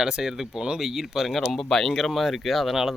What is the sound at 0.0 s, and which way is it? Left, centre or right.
Speech, centre.